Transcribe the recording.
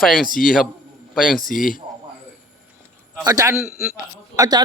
ไฟยังสีครับ ไฟยังสี อาจารย์